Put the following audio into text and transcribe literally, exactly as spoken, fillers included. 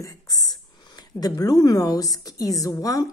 The Blue Mosque is one.